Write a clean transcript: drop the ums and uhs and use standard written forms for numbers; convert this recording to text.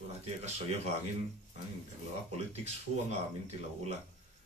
Tunah tia ka sawi avangin an in englo a politics fu anga min ti lo ula.